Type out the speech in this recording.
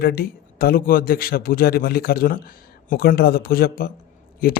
ರೆಡ್ಡಿ, ತಾಲೂಕು ಅಧ್ಯಕ್ಷ ಪೂಜಾರಿ ಮಲ್ಲಿಕಾರ್ಜುನ, ಮುಖಂಡರಾದ ಪೂಜಪ್ಪ, ಎಟಿ.